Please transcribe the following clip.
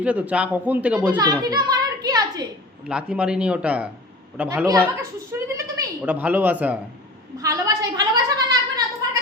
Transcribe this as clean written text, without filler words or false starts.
দেখলে তো চা কখন থেকে বলছি তোমাকে। লাথিটা মারার কি আছে? লাথি মারিনি, ওটা ওটা ভালোবাসা। আমাকে সুসুরি দিলে তুমি? ওটা ভালোবাসা। ভালোবাসাই ভালোবাসা আমার লাগবে না তোমার।